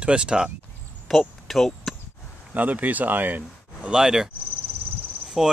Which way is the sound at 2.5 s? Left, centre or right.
Right.